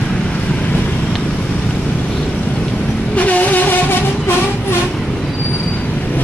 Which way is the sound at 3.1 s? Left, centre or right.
Left.